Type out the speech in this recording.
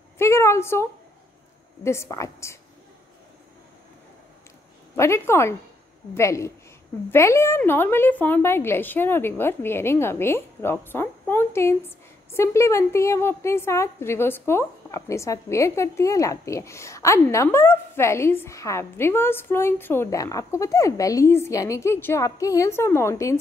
Figure also this part. What it called? Valley. Valley are normally formed by glacier or river wearing away rocks on mountains. Simply बनती है वो अपने साथ rivers को अपने साथ where करती है, लाती है। A number of valleys have rivers flowing through them. आपको पता है वैलीज यानी कि जो आपके हिल्स और माउंटेन्स।